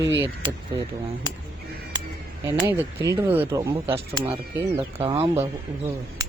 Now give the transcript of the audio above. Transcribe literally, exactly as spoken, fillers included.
எடுத்துகிட்டு போயிடுவேன். ஏன்னா இது கிள்றது ரொம்ப கஷ்டமாக இருக்குது. இந்த காம்பை.